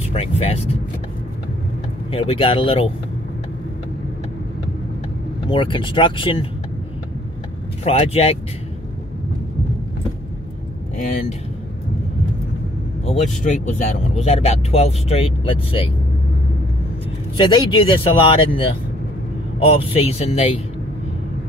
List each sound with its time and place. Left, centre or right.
0.1 s speech: left
2.0 s speech: left
5.5 s speech: left
7.8 s speech: left
11.0 s speech: left
13.0 s speech: left
17.4 s speech: centre
19.8 s speech: left